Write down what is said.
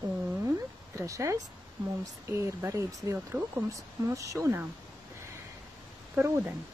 Un trešais, mums ir barības vielu trūkums mūsu šūnām. Par ūdeni.